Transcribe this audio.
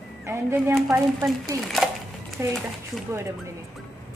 And then yang paling penting, saya dah cuba dah benda ni.